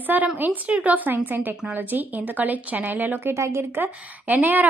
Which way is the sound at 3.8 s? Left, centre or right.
Right.